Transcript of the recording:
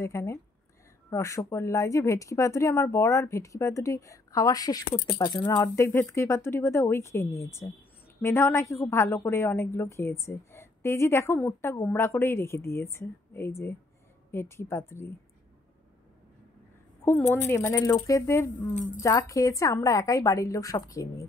এখানে রসগোল্লা, এই যে ভেটকি পাতুরি, আমার বর আর ভেটকি পাতুরি খাওয়া শেষ করতে পারছে না, মানে অর্ধেক ভেটকি পাতুরি বোধহয় ওই খেয়ে নিয়েছে। মেধাও নাকি খুব ভালো করে অনেকগুলো খেয়েছে। তেজি দেখো মুখটা গোমড়া করেই রেখে দিয়েছে। এই যে ভেটকি পাতুরি খুব মন দিয়ে, মানে লোকেদের যা খেয়েছে আমরা একাই বাড়ির লোক সব খেয়ে নিয়েছি।